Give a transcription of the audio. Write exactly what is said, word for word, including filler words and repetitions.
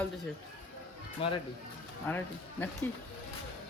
चालते शेठ. मराठी. मराठी नक्की.